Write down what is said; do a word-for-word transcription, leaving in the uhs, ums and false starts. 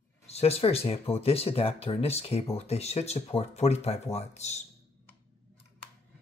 So just for example, this adapter and this cable, they should support forty-five watts.